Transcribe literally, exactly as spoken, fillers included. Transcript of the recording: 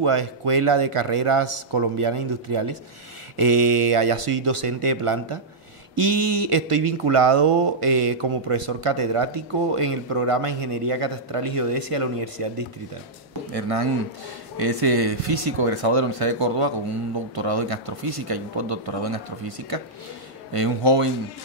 Escuela de Carreras Colombianas Industriales. Eh, allá soy docente de planta y estoy vinculado eh, como profesor catedrático en el programa Ingeniería Catastral y Geodesia de la Universidad Distrital. Hernán es eh, físico egresado de la Universidad de Córdoba con un doctorado en astrofísica y un postdoctorado en astrofísica. Es un joven.